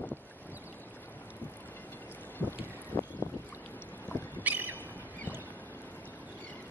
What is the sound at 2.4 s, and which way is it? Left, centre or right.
Boat, left.